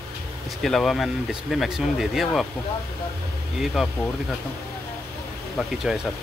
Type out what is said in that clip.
इसके अलावा मैंने डिस्प्ले मैक्सिमम दे दिया वो आपको, एक आपको और दिखाता हूँ, बाकी चॉइस आपकी।